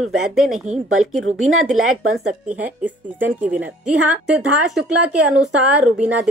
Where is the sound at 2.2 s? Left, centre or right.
Centre.